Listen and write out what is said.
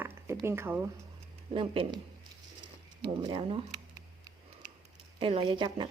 ริบบิ้นเขา เริ่มเป็น มุมแล้วเนาะ ไอ้รอยยับนะ